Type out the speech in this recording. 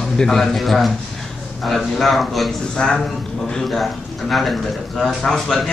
Alhamdulillah. Alhamdulillah orang tuanya Susan Bang Willy udah kenal dan udah deket. Sama sebaliknya.